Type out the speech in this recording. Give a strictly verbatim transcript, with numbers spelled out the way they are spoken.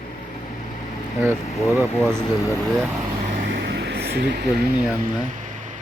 Evet, Bora Boğazı derler buraya. Sülük Gölü'nün yanına.